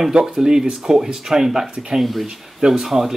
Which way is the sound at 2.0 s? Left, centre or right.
Centre.